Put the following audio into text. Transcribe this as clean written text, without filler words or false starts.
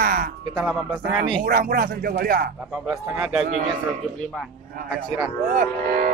Kita 18,5 nih. Murah-murah sama Jawa ya. 18,5 dagingnya 175 taksiran.